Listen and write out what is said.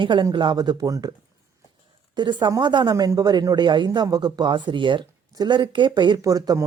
அணிகலன்களாவது போன்று. திரு சமாதானம் என்பவர் என்னுடைய 5ஆம் வகுப்பு ஆசிரியர். சிலருக்கே பெயர் பொருத்தம்.